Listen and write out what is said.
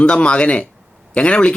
മകനെ എങ്ങനെ വിളിക്കും?